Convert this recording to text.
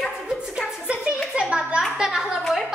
Sestřenice Madla, ta na hlavu je.